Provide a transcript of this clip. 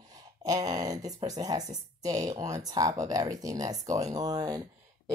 And this person has to stay on top of everything that's going on.